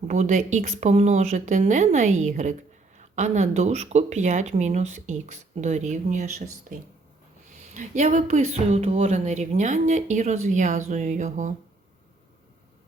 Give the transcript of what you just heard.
Буде х помножити не на y, а на дужку 5 мінус х дорівнює 6. Я виписую утворене рівняння і розв'язую його.